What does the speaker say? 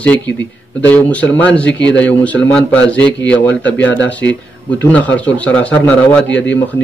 ځای کې دي. نو د یو مسلمان ځای کې، د یو مسلمان په ځای کې او هلته بیا داسې بتونه خرڅول سراسر ناروا دي. د دې مخنیوي.